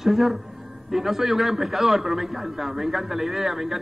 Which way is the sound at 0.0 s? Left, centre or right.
Centre.